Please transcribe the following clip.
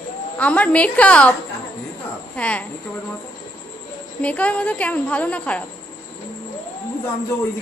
আমার মেকআপ। হ্যাঁ, মেকআপের মতো কেমন, ভালো না খারাপ? আমি তো ওই।